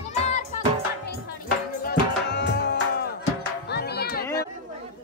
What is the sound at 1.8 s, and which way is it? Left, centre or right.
Tabla, left.